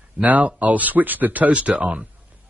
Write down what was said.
Now I'll switch the toaster on.